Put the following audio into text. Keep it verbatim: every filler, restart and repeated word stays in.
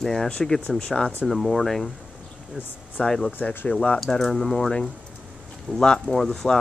Yeah, I should get some shots in the morning. This side looks actually a lot better in the morning. A lot more of the flowers.